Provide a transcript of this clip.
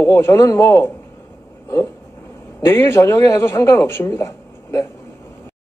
저는 뭐 내일 저녁에 해도 상관없습니다. 네.